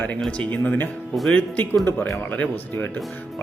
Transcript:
കാര്യങ്ങൾ ചെയ്യുന്നതിനെ പുകഴ്ത്തിക്കൊണ്ട് പറയാം, വളരെ പോസിറ്റീവായിട്ട്.